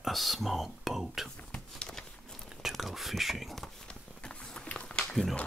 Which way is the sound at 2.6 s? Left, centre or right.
Centre.